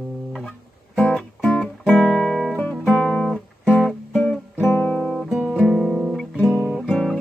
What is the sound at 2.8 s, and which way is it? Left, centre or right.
Guitar, centre.